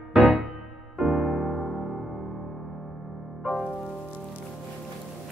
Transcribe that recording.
(no speech)